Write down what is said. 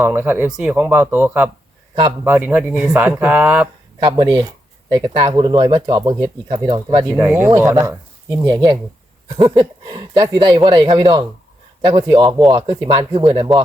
องนะครับ FC ของบ่าวโตครับ ครับ บ่าวดินฮอดดินอีสานครับ ครับมื้อนี้ได้กระตาผู้ละหน่อยมาจอบเบิ่งเฮ็ดอีกครับพี่น้องแต่ว่าดิน สิได้หรือ โอ้ยครับ บ่เนาะ ดินแห้งๆพุ่น จักสิได้บ่ได้ครับพี่น้องจักว่าสิออกบ่คือสิมานคือมื้อนั้นบ่